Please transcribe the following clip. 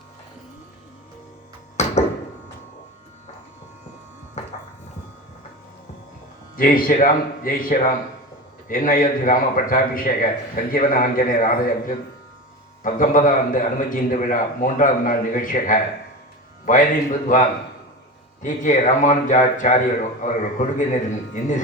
ஜெய் ஸ்ரீராம், ஜெய் ஸ்ரீராம். தென் அயோத்தி ராம பட்டாபிஷேக சஞ்சீவன ஆஞ்சநேயர் ஆலயத்தில் 19ஆவது அனுமதி ஜெயந்தி விழா மூன்றாவது நாள் நிகழ்ச்சியாக வயலின் வித்வான் டி.கே. ராமானுஜாச்சாரியர் அவர்கள் குழுவினரின் இன்னிசை.